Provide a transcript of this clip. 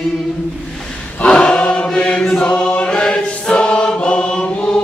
Abym woleć sobą.